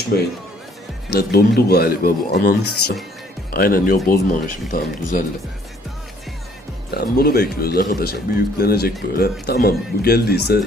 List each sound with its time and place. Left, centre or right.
0.1 s speech: left
6.9 s speech: left